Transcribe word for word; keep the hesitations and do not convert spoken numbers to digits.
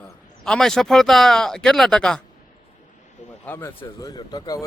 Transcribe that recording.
આમાં સફળતા કેટલા ટકા? તમે સામે જ છે, જોઈ લો ટકા.